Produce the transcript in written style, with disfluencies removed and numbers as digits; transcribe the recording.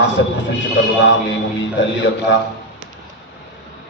మాసపు సూచకముగా మేము మీ తల్లి యొక్క.